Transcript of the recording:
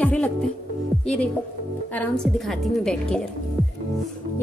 प्यारे लगते हैं। ये देखो, आराम से दिखाती हूँ मैं बैठ के जरा।